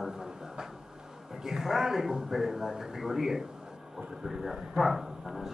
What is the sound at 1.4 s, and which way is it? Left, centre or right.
Speech, centre.